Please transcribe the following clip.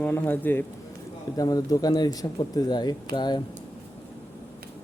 মনে হয় যে যদি আমাদের দোকানের হিসাব করতে যাই প্রায়।